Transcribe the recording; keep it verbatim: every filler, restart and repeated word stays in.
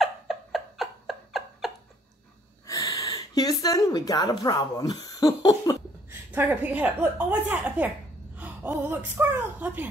Houston, we got a problem. Targa, pick your head up. Look, oh, what's that up there? Oh, look, squirrel up here.